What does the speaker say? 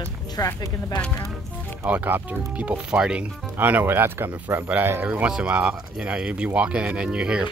Traffic in the background. Helicopter, people farting. I don't know where that's coming from, but every once in a while, you know, you'd be walking and then you hear.